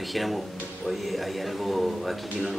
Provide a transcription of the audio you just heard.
Dijéramos, oye, hay algo aquí que no nos